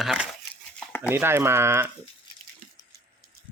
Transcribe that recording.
นะครับ อันนี้ได้มา